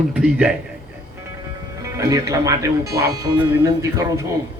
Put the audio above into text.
થઈ જાય. અને એટલા માટે હું તો આપ સૌને વિનંતી કરું છું.